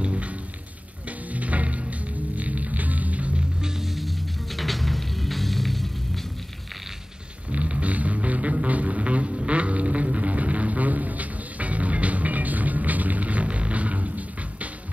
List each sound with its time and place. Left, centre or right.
0.0 s music: right
1.3 s music: right
3.8 s music: centre
7.5 s music: right